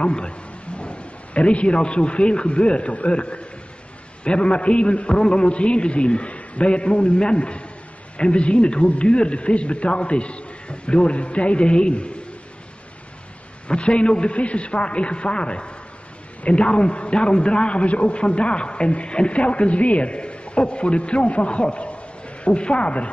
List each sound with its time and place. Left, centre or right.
0.0 s a man's voice: left
13.7 s a man's voice: left